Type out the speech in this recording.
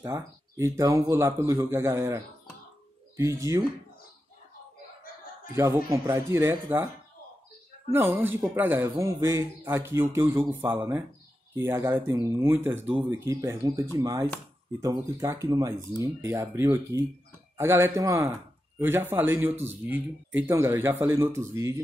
Tá? Então vou lá pelo jogo que a galera pediu. Já vou comprar direto, tá? Não, antes de comprar, galera, vamos ver aqui o que o jogo fala, né? Que a galera tem muitas dúvidas aqui, pergunta demais. Então vou clicar aqui no maisinho e abriu aqui. A galera tem uma... Eu já falei em outros vídeos. Então, galera, já falei em outros vídeos.